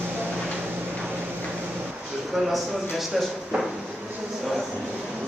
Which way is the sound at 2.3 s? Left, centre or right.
Centre.